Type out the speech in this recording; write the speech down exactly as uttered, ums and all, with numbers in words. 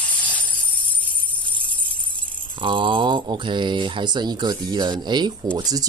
好，OK，还剩一个敌人，哎，火之。